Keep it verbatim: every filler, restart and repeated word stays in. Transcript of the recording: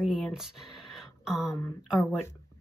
Ingredients um, are what